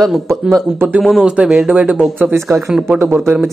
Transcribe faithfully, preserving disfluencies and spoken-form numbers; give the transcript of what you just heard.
മുപ്പത്തിമൂന്ന് ദിവസത്തെ world wide box office collection report പുറത്തു വരുമ്പോൾ.